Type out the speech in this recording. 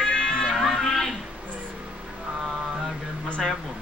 Masaya po.